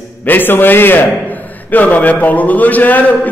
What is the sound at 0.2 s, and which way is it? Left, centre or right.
A man's voice, left.